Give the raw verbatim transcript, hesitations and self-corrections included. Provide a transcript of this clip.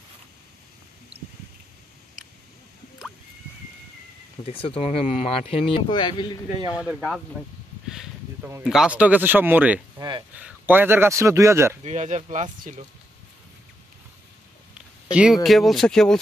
দেখছো তোমাকে মাঠে নিয়ে তো অ্যাবিলিটি নেই আমাদের, গাছ নাই। গাছ তো গেছে সব মরে। হ্যাঁ, কয় হাজার গাছ ছিল? দুই হাজার, দুই হাজার প্লাস ছিল। কি কে বলছে কে বলছে?